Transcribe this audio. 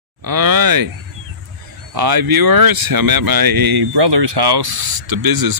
All right. Hi, viewers. I'm at my brother's house, the Biz's